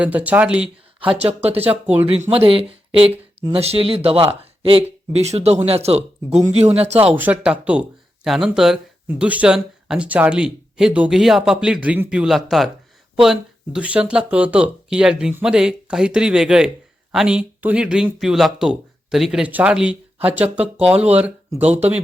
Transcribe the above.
Charlie हा चक्क त्याच्या कोल्ड्रिंकमध्ये एक नशेली दवा, एक बेशुद्ध होण्याचं, गुंगी होण्याचं औषध टाकतो. त्यानंतर दुष्यंत आणि चार्ली हे दोघेही आपापली ड्रिंक पिऊ लागतात. पण दुष्यंतला कळतं की या ड्रिंकमध्ये काहीतरी वेगळं आहे आणि तोही ड्रिंक पिऊ लागतो. तर इकडे चार्ली हा चक्क कॉलवर गौतमी.